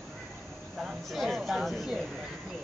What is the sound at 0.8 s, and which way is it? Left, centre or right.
Speech, centre.